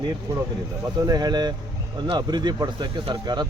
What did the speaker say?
ನೀರು ಕೊಡೋದ್ರಿಂದ ಬಸವನಹೊಳೆಯನ್ನು ಅಭಿವೃದ್ಧಿ ಪಡಿಸೋಕ್ಕೆ ಸರ್ಕಾರ.